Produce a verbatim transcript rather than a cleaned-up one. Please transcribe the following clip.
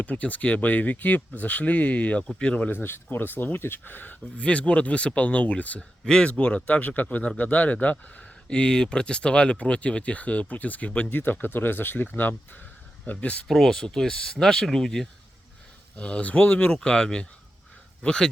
Путинские боевики зашли и оккупировали, значит, город Славутич. Весь город высыпал на улицы. Весь город, так же, как в Энергодаре, да, и протестовали против этих э, путинских бандитов, которые зашли к нам э, без спросу. То есть наши люди э, с голыми руками выходили.